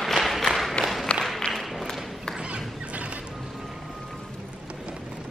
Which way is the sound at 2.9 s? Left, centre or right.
Right.